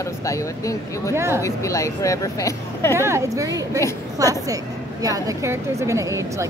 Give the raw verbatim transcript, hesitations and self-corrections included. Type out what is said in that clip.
Of style. I think it would Yeah. always be like forever fan. Yeah, it's very, very classic. Yeah, the characters are gonna age like.